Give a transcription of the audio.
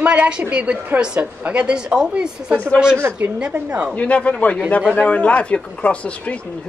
Might actually be a good person. Okay, there's always, it's like a Russian roulette. You never know. You never know in life. You can cross the street and